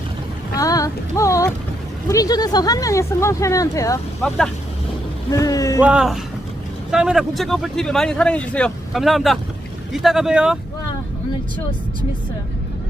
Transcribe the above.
아, 뭐 우리 중에서 한 명이 성공하면 돼요. 맞다. 네. 와, 쌍메라 국제커플 TV 많이 사랑해주세요. 감사합니다. 이따가 봬요. 와, 오늘 추워서 재밌어요.